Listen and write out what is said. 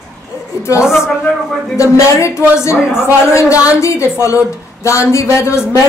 It was the merit was in following Gandhi, they followed Gandhi. Where there was merit.